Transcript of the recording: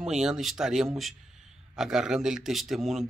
Mañana estaremos agarrando el testemunho.